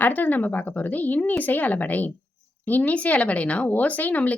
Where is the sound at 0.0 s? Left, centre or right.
Left.